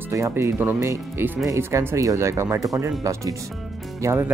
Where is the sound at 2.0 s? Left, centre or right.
Right.